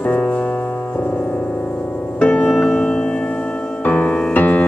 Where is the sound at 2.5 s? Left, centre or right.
Centre.